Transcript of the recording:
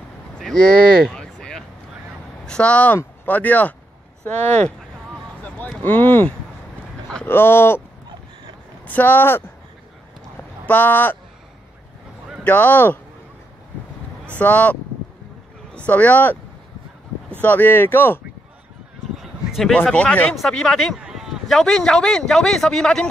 二、三，快啲啊！四、五、六、七、八、九、10、11、12，Go！前邊12碼點，12碼點，右邊右邊右邊12碼點。